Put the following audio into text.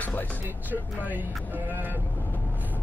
Place? It took me.